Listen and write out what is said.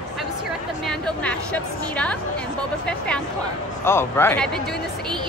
I was here at the Mando Mashups meetup and Boba Fett fan club. Oh, right. And I've been doing this 8